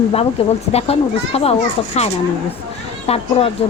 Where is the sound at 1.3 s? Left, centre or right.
Left.